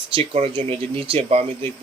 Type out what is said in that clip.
Check করার জন্য যে নিচে বামে দেখবেন।